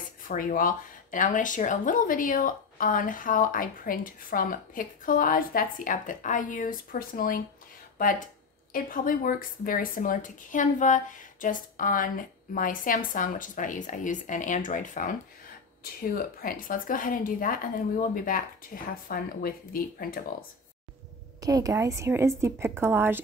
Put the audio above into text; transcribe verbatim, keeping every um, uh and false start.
For you all. And I'm gonna share a little video on how I print from PicCollage. That's the app that I use personally, but it probably works very similar to Canva, just on my Samsung, which is what I use. I use an Android phone to print. So let's go ahead and do that, and then we will be back to have fun with the printables. Okay guys, here is the PicCollage.